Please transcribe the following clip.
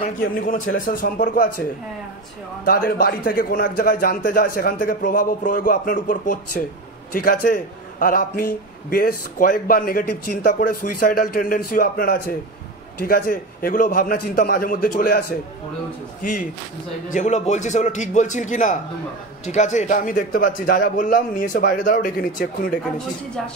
কি এমনি কোনো ছেলের সাথে সম্পর্ক আছে? হ্যাঁ আছে। তাদের বাড়ি থেকে কোনো এক জায়গায় জানতে যায়, সেখান থেকে প্রভাব ও প্রয়োগও আপনার উপর পড়ছে, ঠিক আছে? আর আপনি বেশ কয়েকবার নেগেটিভ চিন্তা করে সুইসাইডাল টেন্ডেন্সিও আপনার আছে, ঠিক আছে? এগুলো ভাবনা চিন্তা মাঝে মধ্যে চলে আসে। কি যেগুলো বলছি সেগুলো ঠিক বলছেন কি না? ঠিক আছে, এটা আমি দেখতে পাচ্ছি। যা যা বললাম নিয়ে এসে বাইরে দাঁড়াও, ডেকে নিচ্ছি, এক্ষুনি ডেকে নিচ্ছি।